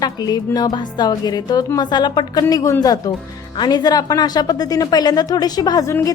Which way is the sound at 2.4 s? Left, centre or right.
Left.